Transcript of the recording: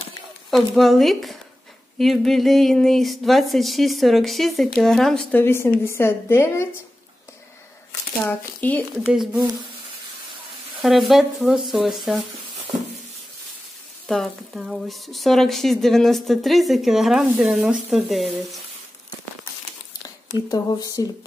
Балик юбілейний 26,46 за кілограм 189. Так, і десь був хребет лосося. Так, да, ось 46,93 за кілограм 99. І того в сільпо.